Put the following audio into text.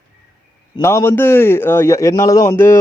நான் வந்து என்னால் தான் வந்து.